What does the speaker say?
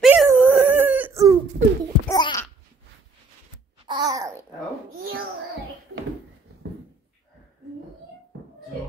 Oh.